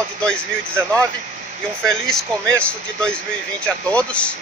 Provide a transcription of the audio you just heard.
De 2019 e um feliz começo de 2020 a todos.